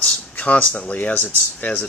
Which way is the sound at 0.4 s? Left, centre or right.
Left.